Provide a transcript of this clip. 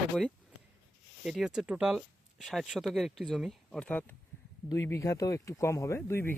করি। এটি হচ্ছে টোটাল 60 শতকের একটি জমি, অর্থাৎ 2 বিঘাতেও একটু কম হবে, 2 বিঘা।